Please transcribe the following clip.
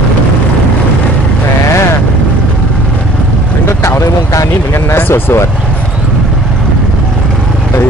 แหม เป็นก็เก่าในวงการนี้เหมือนกันนะ สวดสวด